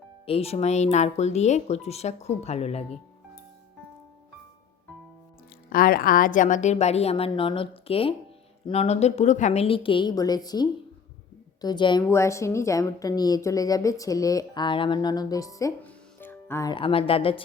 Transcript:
এই সময় এই নারকোল দিয়ে কচুর শাক খুব ভালো লাগে। আর আজ আমাদের বাড়ি আমার ননদকে, ননদের পুরো ফ্যামিলিকেই বলেছি, তো জামাইবাবু আসেনি, জামাইবাবুটা নিয়ে চলে যাবে, ছেলে আর আমার ননদ এসছে, আর আমার দাদা।